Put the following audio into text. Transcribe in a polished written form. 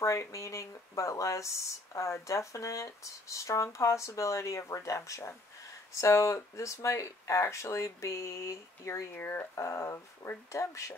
Bright meaning, but less definite, strong possibility of redemption. So this might actually be your year of redemption.